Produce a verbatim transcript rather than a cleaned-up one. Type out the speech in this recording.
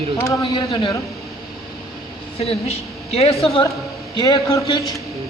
Programa geri dönüyorum. Silinmiş. G sıfır, G kırk üç.